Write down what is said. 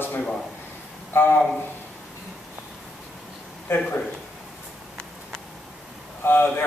Let's move on. Ted Cruz. There